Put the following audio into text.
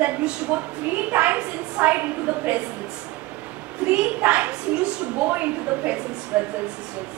That used to go 3 times inside into the presence. 3 times he used to go into the presence, brothers and sisters.